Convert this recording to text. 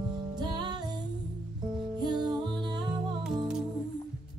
Darling, you're the one I want.